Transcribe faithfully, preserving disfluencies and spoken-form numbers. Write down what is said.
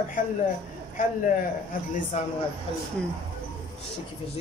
بحال بحال هاد les anneaux، هاد بحال شتي كيفاش.